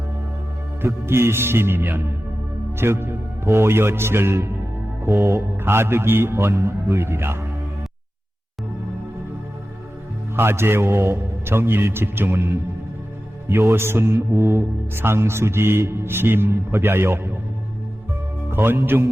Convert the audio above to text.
득기심이면 즉 도여치를 고 가득이 언의리라. 하제오 정일집중은 요순우 상수지 심법야요. 건중.